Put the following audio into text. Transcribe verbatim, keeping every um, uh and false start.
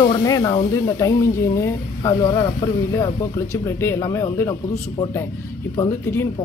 உடனே நான் வந்து இந்த டைம் இன்ஜின்னு, அதில் வர ரப்பர் வீலு, அப்போ கிளச்சு பிளேட்டு எல்லாமே வந்து நான் புதுசு போட்டேன். இப்போ வந்து திடீர்னு.